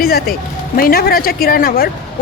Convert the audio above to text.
जाते. महिनाभराच्या किराणावर.